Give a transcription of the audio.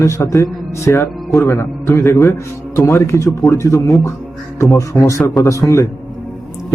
সাথে শেয়ার করবে না। তুমি দেখবে তোমার কিছু পরিচিত মুখ তোমার সমস্যার কথা শুনলে।